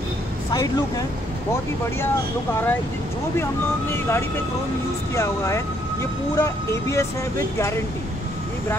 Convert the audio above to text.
Side look है, बहुत ही बढ़िया लुक आ रहा है। जो भी हम लोगों ने गाड़ी पे क्रोम यूज़ किया हुआ है ये पूरा ABS है विद गारंटी। ये ब्रांड।